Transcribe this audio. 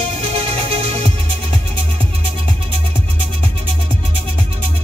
(no speech)